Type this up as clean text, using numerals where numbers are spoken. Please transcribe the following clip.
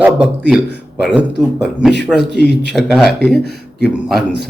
बघतील, परंतु परमेश्वराची इच्छा काय आहे की माणसा.